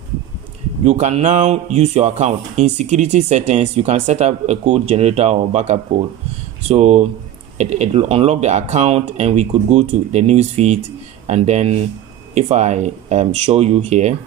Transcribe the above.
You can now use your account. In security settings, you can set up a code generator or backup code. So it will unlock the account, and we could go to the news feed. And then if I show you here.